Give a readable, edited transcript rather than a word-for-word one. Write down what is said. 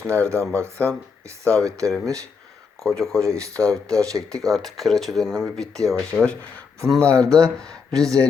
Nereden baksan istavritlerimiz. Koca koca istavritler çektik. Artık kıraçı dönemi bitti yavaş yavaş. Bunlar da Rize.